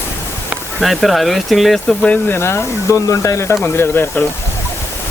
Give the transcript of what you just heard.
नाहीतर हार्वेस्टिंगला येतो पैसे ना, दोन दोन टायले टाकून दिले बाहेर काढून.